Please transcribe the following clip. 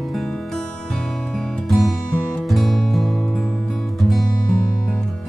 (no speech)